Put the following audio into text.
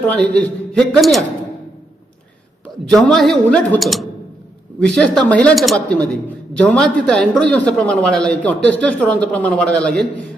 हे कमी असतं. जेव्हा हे उलट होतं, विशेषतः महिलांच्या बाबतीमध्ये, जेव्हा तिथं अँड्रोजन्सचं प्रमाण वाढायला लागेल किंवा टेस्टोस्टेरॉनचं प्रमाण वाढायला लागेल.